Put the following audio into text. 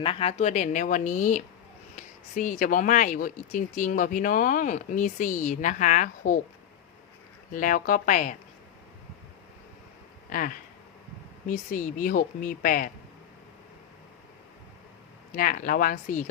นะคะ ตัวเด่นในวันนี้ 4จะบอกมาอีกจริงๆบอกพี่น้องมี4นะคะ6แล้วก็8อ่ะ มี4มี6มี8เนี่ยระวัง4